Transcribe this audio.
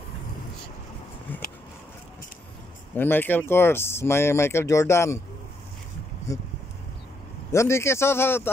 May Michael Kors, may Michael Jordan. Yan di kesa sa.